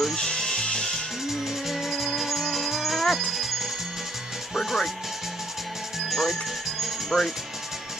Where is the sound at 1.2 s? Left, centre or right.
Centre.